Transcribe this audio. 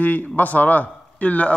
بصره إلا.